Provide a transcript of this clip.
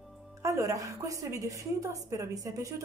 Allora, questo video è finito, spero vi sia piaciuto.